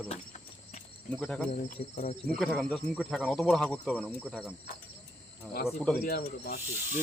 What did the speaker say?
মুখে ঠেকান। চেক করা হচ্ছে। মুখে ঠেকান, জাস্ট মুখে ঠেকান, অত বড় হা করতে হবে না, মুখে ঠেকান। হ্যাঁ, এবার ফুটা দিন।